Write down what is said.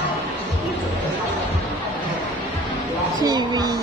ทีวี